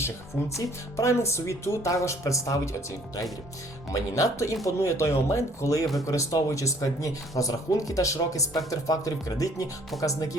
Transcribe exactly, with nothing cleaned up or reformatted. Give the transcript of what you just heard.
Функцій, Primex V два також представить оцінку трейдерів. Мені надто імпонує той момент, коли, використовуючи складні розрахунки та широкий спектр факторів, кредитні показники.